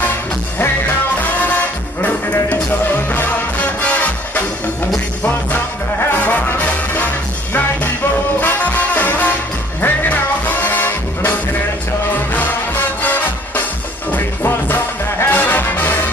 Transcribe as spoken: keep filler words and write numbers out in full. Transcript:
Hanging out, looking at each other, waiting for something to happen. Night people hanging out, looking at each other, waiting for something to happen.